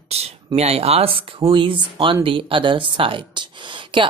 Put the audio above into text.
May I ask who is on the other side? क्या